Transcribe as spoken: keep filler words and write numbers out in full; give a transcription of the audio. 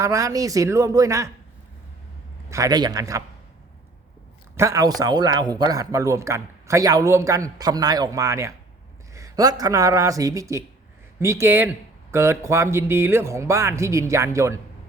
ระหนี้สินร่วมด้วยนะ ทายได้อย่างนั้นครับ ถ้าเอาเสาราหูพฤหัสมารวมกันเขย่ารวมกันทำนายออกมาเนี่ย ลัคนาราศีพิจิก มีเกณฑ์เกิดความยินดีเรื่องของบ้านที่ดินยานยนต์